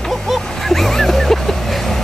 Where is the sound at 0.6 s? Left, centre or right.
Centre.